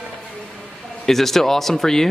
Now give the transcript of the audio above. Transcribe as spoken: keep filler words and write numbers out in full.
Is it still awesome for you?